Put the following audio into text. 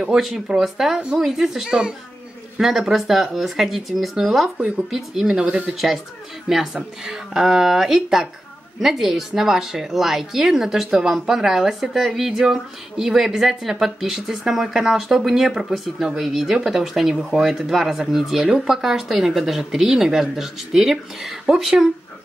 Очень просто. Ну, единственное, что надо просто сходить в мясную лавку и купить именно вот эту часть мяса. Итак, надеюсь на ваши лайки, на то, что вам понравилось это видео. И вы обязательно подпишитесь на мой канал, чтобы не пропустить новые видео, потому что они выходят 2 раза в неделю пока что, иногда даже 3, иногда даже 4. В общем,